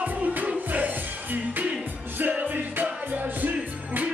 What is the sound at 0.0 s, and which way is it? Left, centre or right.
Music, right.